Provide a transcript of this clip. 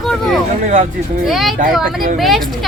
এই জন্যই ভাবছি তুমি এই তো আমাদের ডায়েটটা কিভাবে বেস্ট।